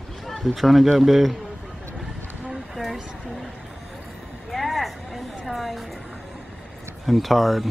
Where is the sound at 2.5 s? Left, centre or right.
Centre.